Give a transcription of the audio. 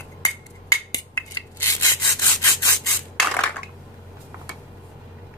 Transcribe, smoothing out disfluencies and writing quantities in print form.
(no speech)